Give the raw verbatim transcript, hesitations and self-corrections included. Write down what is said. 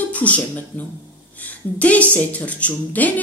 փուշ է մտնում։ Դես է թռչում, դեն։